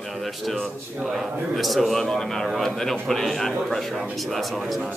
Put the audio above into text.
They still love you no matter what. And they don't put any added pressure on me, so that's always nice.